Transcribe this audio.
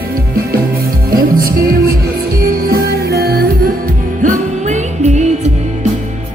กับชีวิตที่ละเลยทำไม่ดีจะ